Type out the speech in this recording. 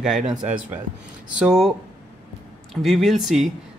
Guidance as well. So we will see.